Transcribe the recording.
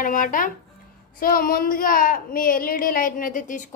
అనమాట. సో ముందుగా మీ ఎల్ఈడి లైట్ని అయితే తీసుకో.